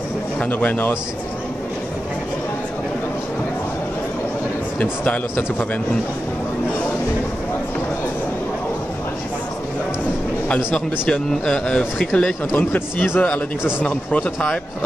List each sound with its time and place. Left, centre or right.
0.4 s speech: left
5.0 s speech: centre
10.5 s speech: centre
12.5 s speech: left
13.8 s speech: centre